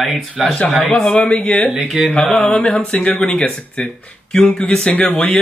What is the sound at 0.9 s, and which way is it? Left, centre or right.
Speech, left.